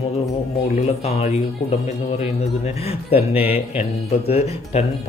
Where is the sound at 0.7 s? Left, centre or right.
Left.